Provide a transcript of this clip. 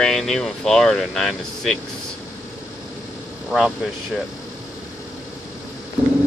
Brand new in Florida, 9 to 6. Romper ship.